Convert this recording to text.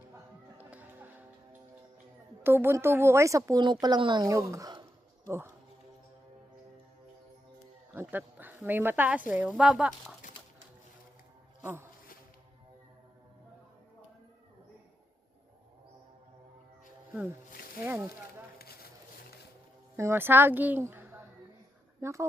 Tubong-tubo kayo sa puno pa lang ng nyog. Oh. May mataas, may mababa. Oh. Ayan. May mga saging. Nako.